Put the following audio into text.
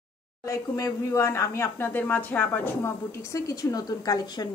আলাইকুম এভরিওয়ান, আমি আপনাদের মাঝে আবার ঝুমা বুটিক্সে কিছু নতুন কালেকশন।